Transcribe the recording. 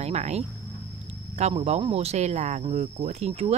Mãi mãi. Câu 14, Mô-sê là người của Thiên Chúa.